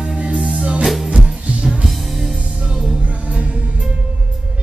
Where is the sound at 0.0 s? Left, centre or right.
Right.